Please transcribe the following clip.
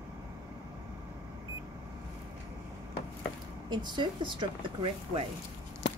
Insert the strip the correct way.